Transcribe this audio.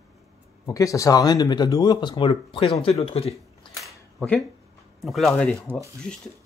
Ok, ça sert à rien de mettre la dorure parce qu'on va le présenter de l'autre côté. Ok. Donc là, regardez, on va juste.